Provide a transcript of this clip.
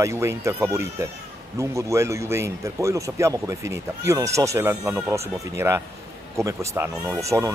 Juve-Inter favorite, lungo duello Juve-Inter, poi lo sappiamo com'è finita. Io non so se l'anno prossimo finirà come quest'anno, non lo so, non